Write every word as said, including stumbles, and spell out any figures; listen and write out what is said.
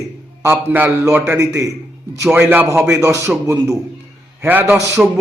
আপনার লটারিতে জয়লাভ হবে দর্শক বন্ধু। হ্যাঁ দর্শক।